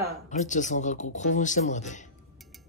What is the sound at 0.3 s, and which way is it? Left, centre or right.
Speech, left.